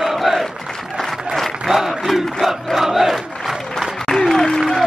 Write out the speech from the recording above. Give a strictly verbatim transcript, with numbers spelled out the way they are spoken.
Mathieu.